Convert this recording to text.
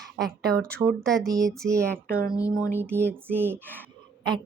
একটা ওর ছোটদা দিয়েছে, একটা ওর মিমনি দিয়েছে।